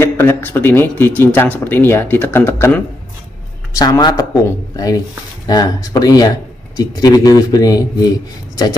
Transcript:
Krenyek seperti ini, dicincang seperti ini ya, ditekan-tekan sama tepung. Nah ini, nah seperti ini ya, dikriwik-kriwik seperti ini,